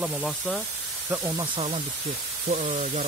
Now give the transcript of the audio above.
Olarsa və ondan sağlam bitki yaranarsa.